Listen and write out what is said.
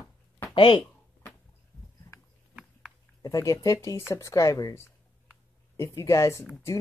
Hey! If I get 50 subscribers, if you guys do